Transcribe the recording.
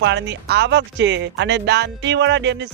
પાણીની આવક છે અને દાંતીવાડા ડેમની.